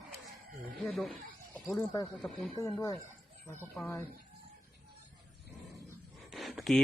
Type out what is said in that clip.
โอ้โหเฮียโดนโอ้โหลืมไปตะปูนตื้นด้วยไมโครไฟ เมื่อกี้